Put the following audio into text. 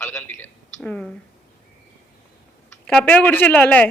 ആള് കണ്ടില്ല. കാപ്പിയൊക്കെ കുടിച്ചല്ലോ അല്ലേ?